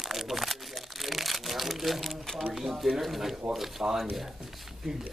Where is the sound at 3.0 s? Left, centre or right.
Centre.